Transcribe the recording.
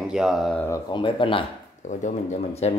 Giờ con bếp bên này cho cô chú mình cho mình xem.